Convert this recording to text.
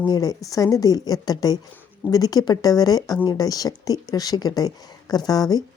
അങ്ങയുടെ സന്നിധിയിൽ എത്തട്ടെ. വിധിക്കപ്പെട്ടവരെ അങ്ങയുടെ ശക്തി രക്ഷിക്കട്ടെ. കർത്താവെ.